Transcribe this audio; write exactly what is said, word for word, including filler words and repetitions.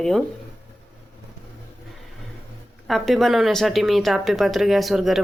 घेऊ. आप्पे बनवण्यासाठी मी इथं आप्पे पात्र गॅसवर गरम.